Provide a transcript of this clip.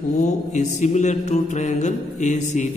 O is similar to triangle ACD.